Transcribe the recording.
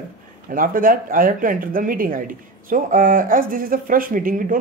And after that I have to enter the meeting ID. So as this is a fresh meeting, we don't